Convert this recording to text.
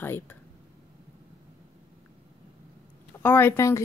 Type. Alright, thank you.